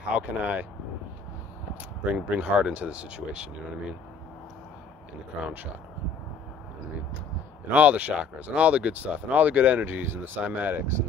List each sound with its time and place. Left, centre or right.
0.1 s speech: right
2.1 s speech: right
7.7 s speech: right
10.0 s speech: right